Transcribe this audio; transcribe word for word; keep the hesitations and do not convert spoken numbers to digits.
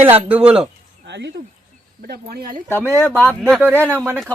લાગતું બોલો. આલ્યું તું બેટા, પાણી આલ્યું? તમે બાપ બેટો રે ને મને.